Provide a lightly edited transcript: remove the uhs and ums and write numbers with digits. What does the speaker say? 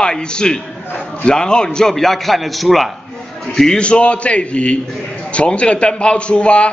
一次，然后你就比较看得出来。比如说这一题，从这个灯泡出发。